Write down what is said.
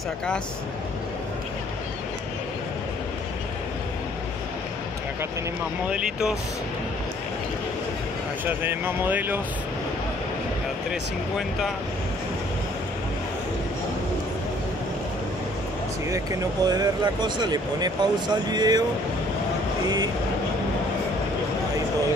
Sacás. Acá tenés más modelitos. Allá tenés más modelos. La 350. Si ves que no podés ver la cosa, le pones pausa al video y ahí podés.